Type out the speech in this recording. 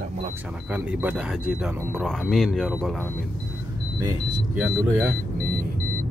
Melaksanakan ibadah haji dan umroh. Amin ya robbal alamin. Nih, sekian dulu ya. Nih.